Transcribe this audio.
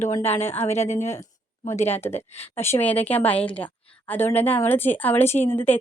അതുകൊണ്ടാണ് അവരതിന് മുതിരാത്തത്. പക്ഷെ വേദയ്ക്ക് ആ ഭയമില്ല. അതുകൊണ്ട് തന്നെ അവൾ ചെയ്യുന്നത്.